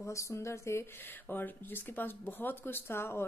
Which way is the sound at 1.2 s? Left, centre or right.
Left.